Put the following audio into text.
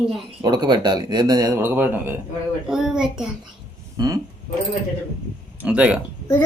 ఉడకబెట్టాలి. ఏంటంటే ఉడకబెట్టడం కదా. ఉడకబెట్టాలి. ఉం? అంతేగా.